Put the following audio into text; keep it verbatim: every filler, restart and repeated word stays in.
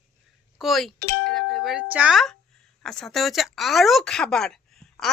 কই? এই দেখো, এবারে চা আর সাথে হচ্ছে আরো খাবার।